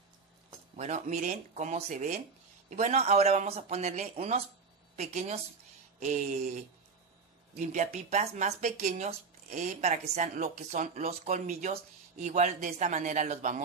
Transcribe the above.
Bueno, miren cómo se ven. Y bueno, ahora vamos a ponerle unos pequeños limpiapipas más pequeños para que sean lo que son los colmillos. Igual de esta manera los vamos.